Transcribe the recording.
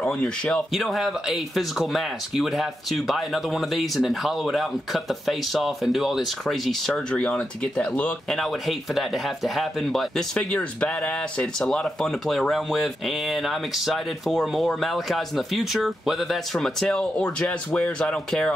On your shelf. You don't have a physical mask. You would have to buy another one of these and then hollow it out and cut the face off and do all this crazy surgery on it to get that look, and I would hate for that to have to happen, but this figure is badass. It's a lot of fun to play around with, and I'm excited for more Malakais in the future, whether that's from Mattel or Jazwares, I don't care.